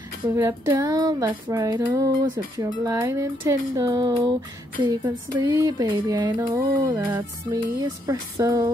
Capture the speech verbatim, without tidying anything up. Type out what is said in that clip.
Move it up, down, left, right, oh, search your blind Nintendo. So you can sleep, baby, I know that's me, espresso.